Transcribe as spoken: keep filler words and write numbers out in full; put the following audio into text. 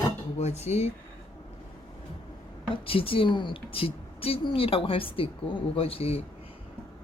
우거지 지짐, 지찜이라고 할 수도 있고 우거지.